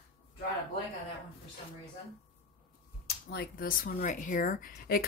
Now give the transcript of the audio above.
Drawing a blank on that one for some reason. Like this one right here. It